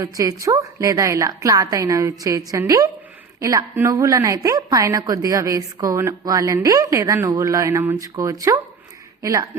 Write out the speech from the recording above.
Use చేయొచ్చు, లేదా ఇలా క్లాత్ అయినా యూజ్ చేయొచ్చండి. ఇలా నువ్వులనైతే పైన కొద్దిగా వేసుకోవాలండి, లేదా నువ్వుల్లో అయినా ముంచుకోవచ్చు. ఇలా.